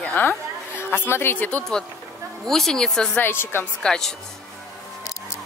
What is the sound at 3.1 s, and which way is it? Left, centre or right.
Speech, left.